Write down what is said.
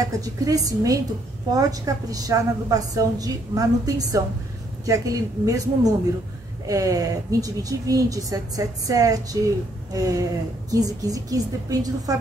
Época de crescimento, pode caprichar na adubação de manutenção, que é aquele mesmo número, 20, 20, 20, 7, 7, 7, 15, 15, 15, depende do